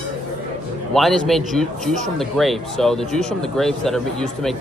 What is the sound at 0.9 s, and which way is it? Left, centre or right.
Speech, centre.